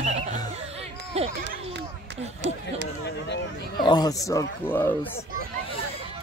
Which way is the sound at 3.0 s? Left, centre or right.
Left.